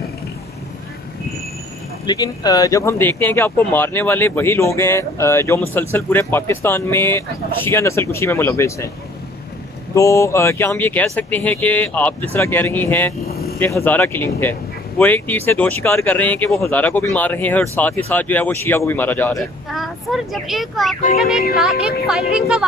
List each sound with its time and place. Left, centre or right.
2.0 s speech: centre
9.9 s a woman's voice: centre